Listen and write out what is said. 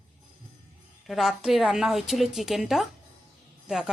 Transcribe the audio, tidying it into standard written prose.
রাত্রে রান্না হয়েছিল চিকেনটা। দেখা।